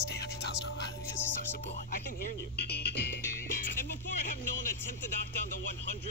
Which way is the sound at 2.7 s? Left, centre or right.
Left.